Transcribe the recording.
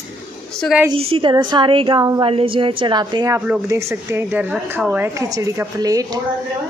So guys इसी तरह सारे गांव वाले जो है चढ़ाते हैं। आप लोग देख सकते हैं इधर रखा हुआ है खिचड़ी का प्लेट।